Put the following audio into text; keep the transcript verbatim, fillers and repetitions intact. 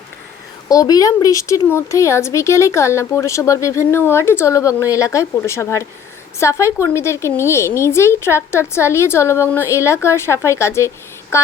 অবিরাম বৃষ্টির মধ্যেই আজ বিকেলে কালনা পৌরসভার বিভিন্ন ওয়ার্ডে জলমগ্ন এলাকায় পৌরসভার সাফাই কর্মীদেরকে নিয়ে নিজেই ট্রাক্টর চালিয়ে জলমগ্ন এলাকার সাফাই কাজে।